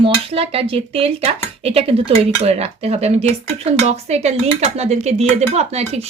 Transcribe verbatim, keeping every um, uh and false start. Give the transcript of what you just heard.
মশলাটা, যে তেলটা, এটা কিন্তু তৈরি করে রাখতে হবে। আমি ডেসক্রিপশন বক্সে এটা লিঙ্ক আপনাদেরকে দিয়ে দেবো, আপনারা ঠিক।